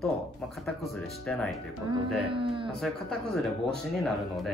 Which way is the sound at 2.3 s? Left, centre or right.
Right.